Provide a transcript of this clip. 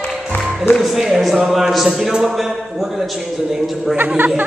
And then the fans online said, you know what, Matt? We're going to change the name to Brand New Day.